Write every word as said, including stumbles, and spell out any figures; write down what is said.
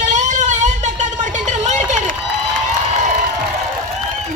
ಏನ್ ಬೇಕಾದ್ ಮಾಡ್ಕೊಂಡ್ರೆ ಮಾಡ್ಕೇರಿ.